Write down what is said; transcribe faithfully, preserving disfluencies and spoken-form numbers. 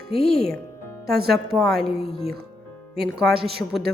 Та запалює їх. Він каже, що буде.